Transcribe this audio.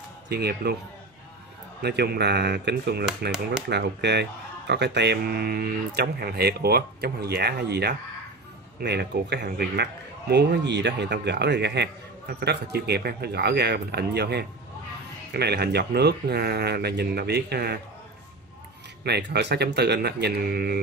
Chuyên nghiệp luôn. Nói chung là kính cường lực này cũng rất là ok. Có cái tem chống hàng thiệt, ủa chống hàng giả hay gì đó. Cái này là của cái hàng Remax, muốn cái gì đó thì tao gỡ rồi ra ha. Nó rất là chuyên nghiệp ha, nó gỡ ra mình ịnh vô ha. Cái này là hình giọt nước, là nhìn là biết. Này cỡ 6.4 inch á, nhìn.